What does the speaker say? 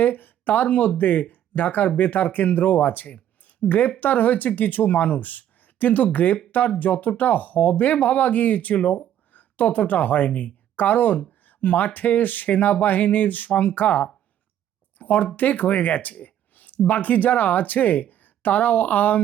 তার মধ্যে ঢাকার বেতার কেন্দ্রও আছে। গ্রেপ্তার হয়েছে কিছু মানুষ, কিন্তু গ্রেপ্তার যতটা হবে ভাবা গিয়েছিল ততটা হয়নি। কারণ মাঠে সেনাবাহিনীর সংখ্যা অর্ধেক হয়ে গেছে। বাকি যারা আছে তারাও আওয়ামী।